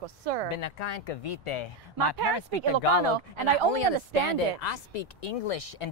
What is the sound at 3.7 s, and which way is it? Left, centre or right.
Speech, left.